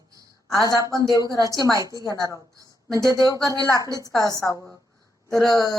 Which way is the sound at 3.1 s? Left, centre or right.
Right.